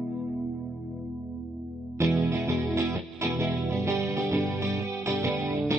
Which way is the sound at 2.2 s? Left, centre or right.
Right.